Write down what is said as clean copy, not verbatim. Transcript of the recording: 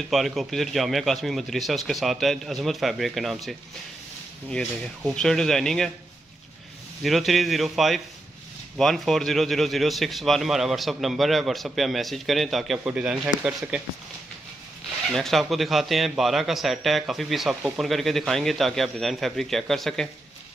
Park opposite Jamia Qasmi मदरसा, उसके साथ है अजमत फैब्रिक के नाम से। ये देखें, खूबसूरत डिज़ाइनिंग है। 03051400061 हमारा व्हाट्सअप नंबर है। व्हाट्सअप पे आप मैसेज करें ताकि आपको डिज़ाइन सेंड कर सकें। नेक्स्ट आपको दिखाते हैं 12 का सेट है। काफ़ी पीस आपको ओपन करके दिखाएंगे ताकि आप design fabric check कर सकें।